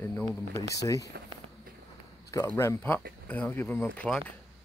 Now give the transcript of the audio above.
In northern BC. It's got a ramp up, and I'll give them a plug.